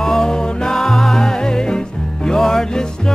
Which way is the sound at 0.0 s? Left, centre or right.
Centre.